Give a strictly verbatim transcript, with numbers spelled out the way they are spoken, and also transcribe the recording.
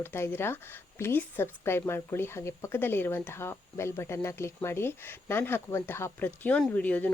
ನೋಡ್ತಾ ಇದ್ದೀರಾ, please subscribe ಮಾಡ್ಕೊಳ್ಳಿ. ಹಾಗೆ ಪಕ್ಕದಲ್ಲಿ ಇರುವಂತಹ ಬೆಲ್ ಬಟನ್ನ ಕ್ಲಿಕ್ ಮಾಡಿ. ನಾನು ಹಾಕುವಂತಹ ಪ್ರತಿಯೊಂದು ವಿಡಿಯೋದು.